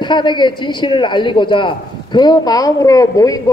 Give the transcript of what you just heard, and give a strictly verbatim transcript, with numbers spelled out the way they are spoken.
탄핵의 진실을 알리고자 그 마음으로 모인.